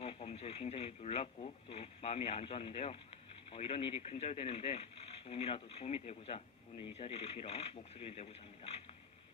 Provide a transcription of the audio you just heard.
범죄에 굉장히 놀랐고 또 마음이 안 좋았는데요. 이런 일이 근절되는데 조금이라도 도움이 되고자 오늘 이 자리를 빌어 목소리를 내고자 합니다.